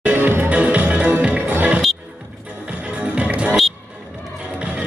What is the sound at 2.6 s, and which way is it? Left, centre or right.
Music, right.